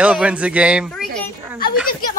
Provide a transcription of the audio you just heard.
Caleb wins the game. 3 games. We just get.